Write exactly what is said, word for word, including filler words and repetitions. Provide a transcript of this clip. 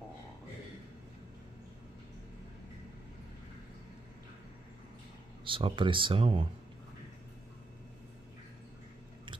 Só pressão, ó.